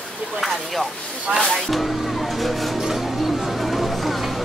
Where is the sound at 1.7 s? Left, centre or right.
Centre.